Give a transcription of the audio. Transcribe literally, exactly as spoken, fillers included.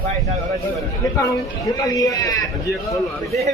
એકાણું, એકાવીસ.